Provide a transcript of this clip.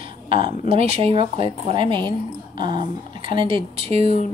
Let me show you real quick what I made. I kind of did two